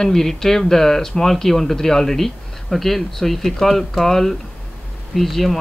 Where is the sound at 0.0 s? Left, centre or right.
Centre.